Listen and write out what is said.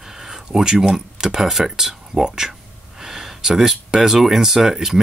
Or do you want the perfect watch? So this bezel insert is